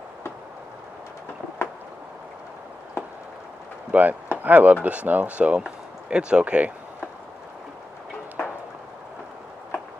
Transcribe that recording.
But I love the snow, so it's okay.